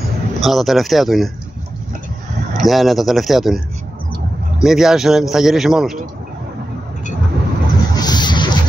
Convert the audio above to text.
Α, τα τελευταία του είναι. Ναι, τα τελευταία του είναι. Μην βιάζεσαι, θα γυρίσει μόνος του.